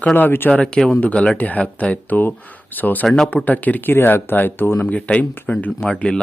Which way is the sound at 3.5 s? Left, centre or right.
Left.